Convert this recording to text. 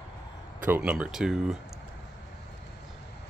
Coat number 2.